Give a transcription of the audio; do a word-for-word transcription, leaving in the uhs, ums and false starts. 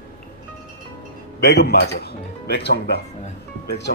맥은 맞아. 네. 맥 정답. 네. 맥 정답.